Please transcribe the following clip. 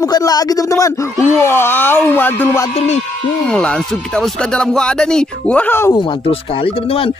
Bukan lagi teman-teman. Wow, mantul-mantul nih. Langsung kita masukkan dalam wadah nih. Wow, mantul sekali teman-teman.